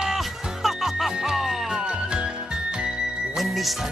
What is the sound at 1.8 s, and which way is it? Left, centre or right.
Music, right.